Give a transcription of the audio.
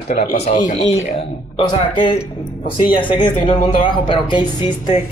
Te la ha pasado que no queda. O sea, que, pues sí, ya sé que se te vino el mundo abajo, pero ¿qué hiciste?